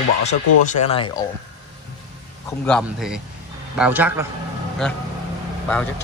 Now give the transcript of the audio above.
Bỏ sơ cua xe này ổn. Không gầm thì bao chắc đó nha, bao chắc.